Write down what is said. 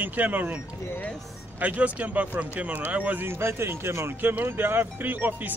In Cameroon. Yes. I just came back from Cameroon. I was invited in Cameroon. Cameroon, they have three offices.